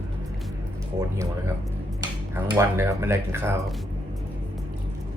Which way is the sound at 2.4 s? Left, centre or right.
Centre.